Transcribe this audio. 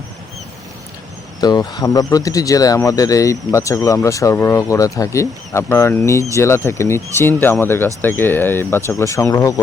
তো আমরা প্রতিটি জেলায় আমাদের এই বাচ্চাগুলো আমরা সরবরাহ করে থাকি। আপনারা নিজ জেলা থেকে নিশ্চিন্তে আমাদের কাছ থেকে এই বাচ্চাগুলো সংগ্রহ।